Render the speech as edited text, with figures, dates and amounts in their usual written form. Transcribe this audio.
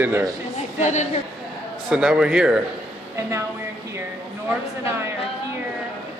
Dinner. So now we're here. And now we're here. Norbs and I are here.